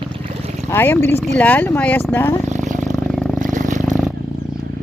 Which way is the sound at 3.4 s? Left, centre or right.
Right.